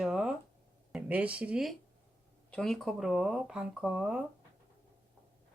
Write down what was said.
매실이 종이컵으로 반컵.